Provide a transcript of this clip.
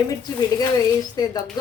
మిర్చి విడిగా వేయిస్తే దగ్గు.